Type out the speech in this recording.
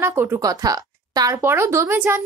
কটু কথা। তারপরও দমে যাননি।